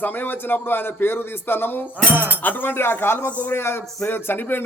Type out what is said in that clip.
సమయం వచ్చినప్పుడు ఆయన పేరు తీస్తున్నాము. అటువంటి ఆ కాల్వ కొమరయ్య చనిపోయింది.